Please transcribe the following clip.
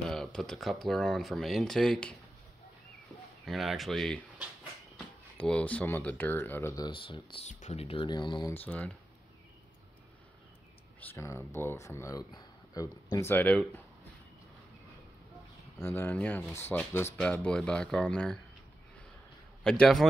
Put the coupler on for my intake. I'm gonna actually blow some of the dirt out of this. It's pretty dirty on the one side. Just gonna blow it from the inside out. And then yeah, we'll slap this bad boy back on there. I definitely